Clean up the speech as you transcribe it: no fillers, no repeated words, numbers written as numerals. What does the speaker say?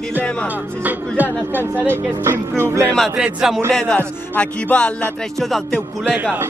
Dilema, si surto ja descansaré, que és quin problema. 13 monedes equival la traïció del teu col·lega.